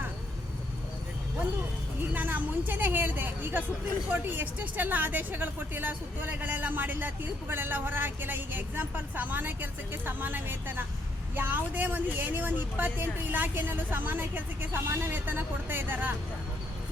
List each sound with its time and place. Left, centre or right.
2.1 s a woman's voice: right